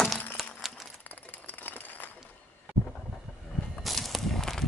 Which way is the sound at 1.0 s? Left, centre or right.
Left.